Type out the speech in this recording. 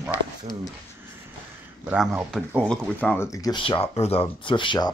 Rotten food. But I'm helping. Oh, look what we found at the gift shop, or the thrift shop.